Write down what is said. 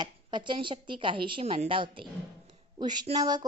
पचनशक्ती काहीशी मंदावते. उष्ण व.